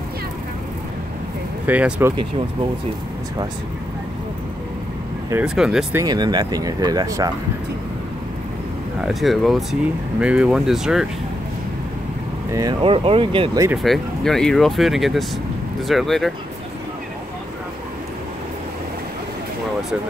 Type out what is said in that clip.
Faye has spoken. She wants bubble tea. Let's cross. Here, let's go in this thing and then that thing right there, that shop. Alright, let's get the bubble tea, maybe one dessert. And or we can get it later, Faye. You want to eat real food and get this dessert later? What's in